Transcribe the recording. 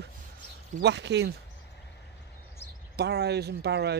Whacking barrows and barrows.